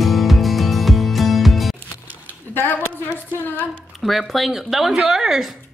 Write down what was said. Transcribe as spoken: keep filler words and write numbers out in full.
That one's yours too, Nora. We're playing. That one's yours.